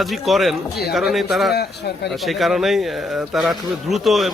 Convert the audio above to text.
করেন, সে কারণেই তারা খুব দ্রুত।